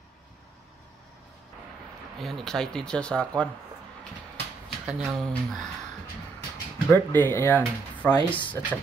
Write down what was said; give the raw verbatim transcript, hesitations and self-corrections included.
Ayan, excited siya sa kwan. Sa kanyang birthday. Ayan, fries at saka